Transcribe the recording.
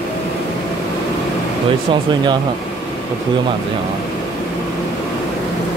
我上次人家哈，这朋友们这样啊。